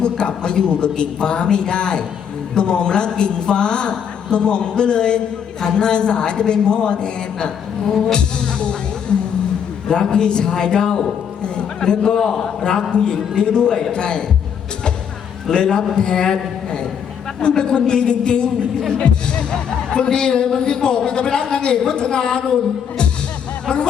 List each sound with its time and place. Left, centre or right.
0.0 s a woman's voice: left
12.9 s a woman's voice: left
15.5 s a man's voice: left
18.9 s music: left
19.5 s a man's voice: left
23.6 s speech: left